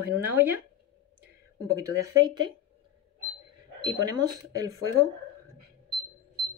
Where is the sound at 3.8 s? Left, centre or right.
Centre.